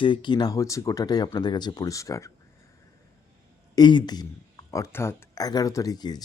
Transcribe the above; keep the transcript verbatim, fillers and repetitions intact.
কি না হচ্ছে গোটাটাই আপনাদের কাছে পরিষ্কার। এই দিন অর্থাৎ এগারো তারিখে।